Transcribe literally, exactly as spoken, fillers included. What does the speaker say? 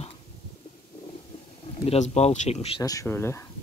Biraz bal çekmişler şöyle.